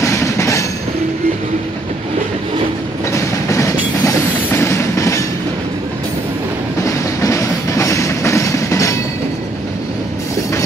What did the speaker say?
(no speech)